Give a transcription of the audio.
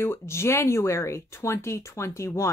January 2021.